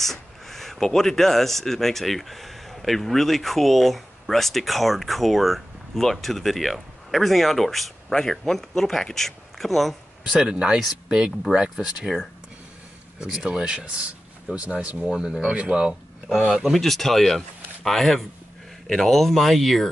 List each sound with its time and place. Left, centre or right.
0.0 s speech: centre
10.2 s speech: centre
13.2 s speech: centre
15.0 s speech: centre
16.4 s speech: centre